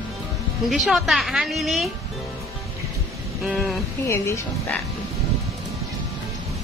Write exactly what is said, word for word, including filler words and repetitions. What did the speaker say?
Hindi shota, ha, Lily? Mm, hindi shota.